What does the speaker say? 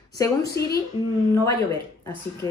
Según Siri, no va a llover, así que.